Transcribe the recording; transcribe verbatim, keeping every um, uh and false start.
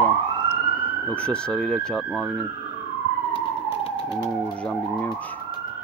Yoksa sarıyla kağıt mavinin onu mu vuracağım bilmiyorum ki.